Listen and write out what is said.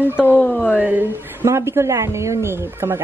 Santol. Mga Bicolano yun eh.